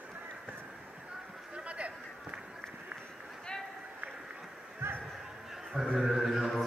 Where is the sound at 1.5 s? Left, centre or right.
Right.